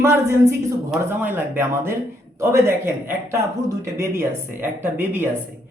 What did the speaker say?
Emergency কিছু ঘর জামাই লাগবে আমাদের। তবে দেখেন, একটা আপুর দুইটা বেবি আছে, একটা বেবি আছে।